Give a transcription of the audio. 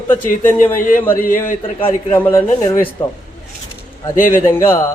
చైతన్యమయ్యే మరి ఏ ఇతర కార్యక్రమాలన్నీ నిర్వహిస్తాం. అదేవిధంగా.